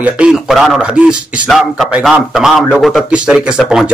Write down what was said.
यकीन, कुरान और हदीस, इस्लाम का पैगाम तमाम लोगों तक किस तरीके से पहुंच।